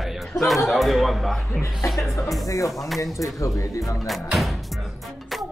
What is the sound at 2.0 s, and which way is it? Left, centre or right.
Speech, left.